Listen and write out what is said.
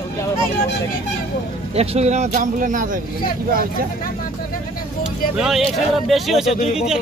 100 গ্রামের দাম বলে না যায় কিবা হয়েছে? 100 গ্রাম বেশি হয়েছে, 2 কেজি।